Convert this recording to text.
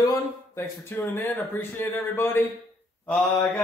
Doing? Thanks for tuning in. I appreciate everybody. I got